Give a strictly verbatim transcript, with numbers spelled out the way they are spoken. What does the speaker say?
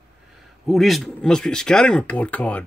Ooh, these must be scouting report card.